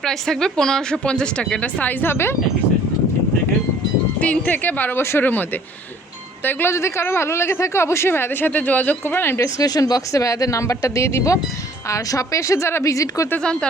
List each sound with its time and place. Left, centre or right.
0.0 s speech: centre; by 2.3 s left
4.2 s speech: left
6.7 s speech: left
9.4 s speech: left
13.4 s speech: centre